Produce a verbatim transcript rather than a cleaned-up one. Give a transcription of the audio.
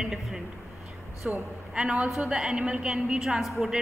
Different. So, and also the animal can be transported.